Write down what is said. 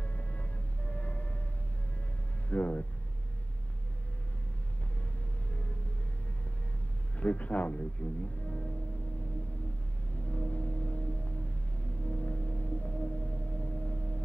Good. Sleep soundly, Jeannie.